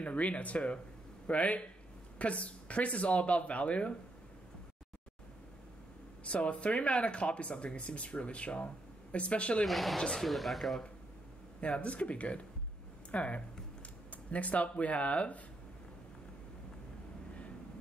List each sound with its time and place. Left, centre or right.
0.0 s speech: left
6.2 s speech: left
9.7 s speech: centre
9.9 s speech: centre
10.3 s speech: centre
11.6 s speech: left